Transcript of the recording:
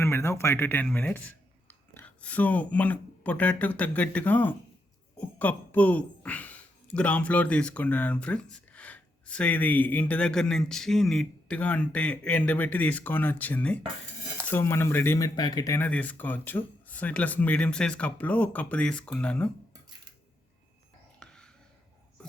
పెడదాం 5 to 10 minutes. So మన పొటాటోకి తగ్గట్టుగా ఒక cup gram flour తీసుకుంటున్నాను ఫ్రెండ్స్. సో ఇది ఇంటి దగ్గర నుంచి నీట్గా అంటే ఎండబెట్టి తీసుకొని వచ్చింది. సో మనం రెడీమేడ్ ప్యాకెట్ అయినా తీసుకోవచ్చు. సో ఇట్లా మీడియం సైజ్ కప్లో ఒక కప్పు తీసుకున్నాను.